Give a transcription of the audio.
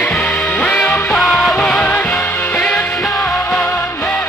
Willpower, it's now or never.